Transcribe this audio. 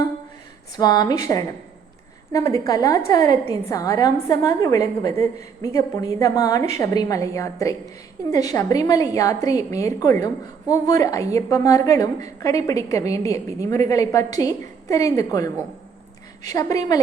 சுவாமி சரணம். நமது கலாச்சாரத்தின் சாராம்சமாக விளங்குவது மிக புனிதமான சபரிமலை யாத்திரை. இந்த சபரிமலை யாத்திரையை மேற்கொள்ளும் ஒவ்வொரு ஐயப்பமார்களும் கடைபிடிக்க வேண்டிய விதிமுறைகளை பற்றி தெரிந்து கொள்வோம். சபரிமலை.